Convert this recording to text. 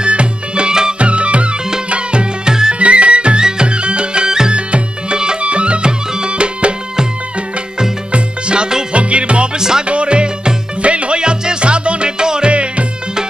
সাধু ফকির ভব সাগরে ফেল হইয়াছে সাধন করে।